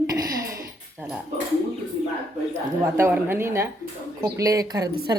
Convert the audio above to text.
चला, वातावरणाने ना खोकले खरं.